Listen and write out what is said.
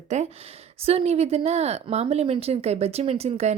So ನೀವು ಇದನ್ನು ಮಾಮೂಲಿ ಮೆಣಸಿನ್ಕಾಯಿ, ಬಜ್ಜಿ ಮೆಣಸಿನ್ಕಾಯಿ.